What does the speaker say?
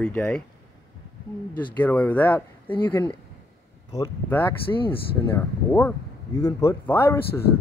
Day. Just get away with that. Then you can put vaccines in there, or you can put viruses in.